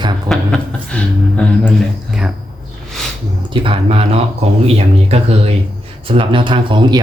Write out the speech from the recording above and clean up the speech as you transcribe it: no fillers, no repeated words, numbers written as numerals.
ครับผม นั่นแหละ ครับ ที่ผ่านมาเนาะของลุงเอี่ยมนี่ก็เคยสำหรับแนวทางของลุงเอี่ยม